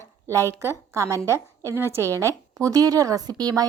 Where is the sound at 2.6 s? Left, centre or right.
Right.